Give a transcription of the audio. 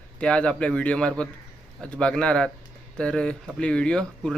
ते आज आपल्या व्हिडिओमार्फत आज बघणार आहात. तर आपली व्हिडिओ पूर्ण.